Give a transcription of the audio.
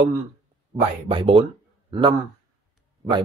0774 5.